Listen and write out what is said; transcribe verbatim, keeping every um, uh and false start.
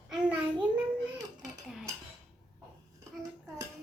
అలాగే.